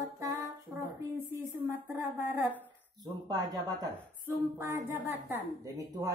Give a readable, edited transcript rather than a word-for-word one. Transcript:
Kota Provinsi Sumatera Barat. Sumpah jabatan. Sumpah jabatan. Demi Tuhan.